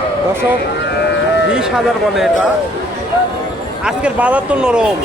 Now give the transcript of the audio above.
দর্শক 20,000 বলে এটা। আজকের বাজার তো নরম।